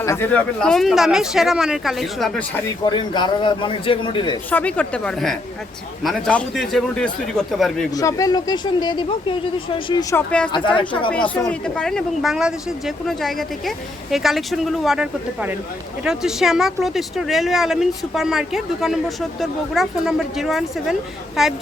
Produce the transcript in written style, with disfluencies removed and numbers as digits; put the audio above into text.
আচ্ছা, এটা হবে last colour কম দামে আজকে। সেরা মানের কালেকশন। এগুলো আপনি শাড়ি করেন, গারারা, মানে যে কোনো ড্রেস সবই করতে পারবেন। হ্যাঁ। আচ্ছা, মানে যাবতীয় যে কোনো ড্রেস তৈরি করতে পারবে এগুলো দিয়ে। শপের লোকেশন দিয়ে দিব, কেউ যদি সরাসরি শপে আসতে চান আচ্ছা, আরেকটা কাপড় আছে শপে এসেও নিতে অল্প। পারেন এবং বাংলাদেশের যে কোনো জায়গা থেকে এই কালেকশনগুলো অর্ডার করতে পারেন। এটা হচ্ছে Shyama cloth store, railway Alamin super market, দোকান নম্বর 70, Bogura, phone number 01750।